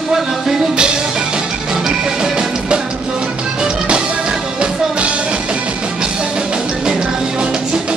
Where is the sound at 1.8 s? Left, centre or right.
Centre.